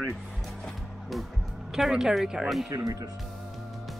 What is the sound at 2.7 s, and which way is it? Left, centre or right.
Speech, right.